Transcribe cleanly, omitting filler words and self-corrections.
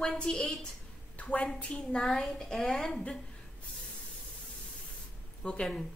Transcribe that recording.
28, 29, and who can